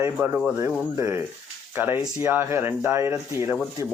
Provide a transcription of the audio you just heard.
நடைபெறுவது உண்டு. கடைசியாக 2023.